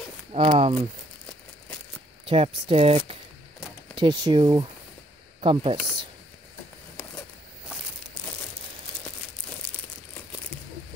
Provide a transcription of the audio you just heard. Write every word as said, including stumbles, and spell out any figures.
Um, chapstick, tissue, compass.